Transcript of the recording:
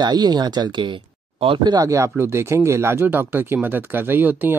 आई है यहाँ चल के। और फिर आगे आप लोग देखेंगे लाजो डॉक्टर की मदद कर रही होती हैं।